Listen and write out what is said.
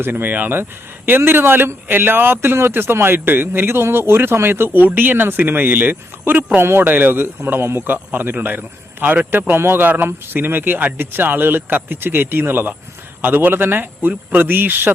സിനിമയാണ്. എന്നിരുന്നാലും എല്ലാത്തിലും വ്യത്യസ്തമായിട്ട് എനിക്ക് തോന്നുന്നത് ഒരു സമയത്ത് ഒടിയൻ എന്ന സിനിമയിൽ ഒരു പ്രൊമോ ഡയലോഗ് നമ്മുടെ മമ്മൂക്ക പറഞ്ഞിട്ടുണ്ടായിരുന്നു. ആ ഒരൊറ്റ പ്രൊമോ കാരണം സിനിമയ്ക്ക് അടിച്ച ആളുകൾ കത്തിച്ച് കയറ്റി എന്നുള്ളതാണ്. അതുപോലെ തന്നെ ഒരു പ്രതീക്ഷ.